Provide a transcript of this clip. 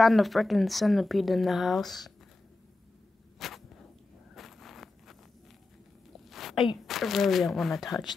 Found a freaking centipede in the house. I really don't want to touch.